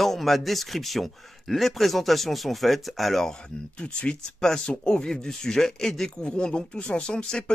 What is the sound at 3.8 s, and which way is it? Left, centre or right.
Speech, left.